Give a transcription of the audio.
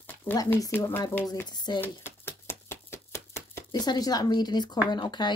Let me see what my bulls need to see. This energy that I'm reading is current, okay?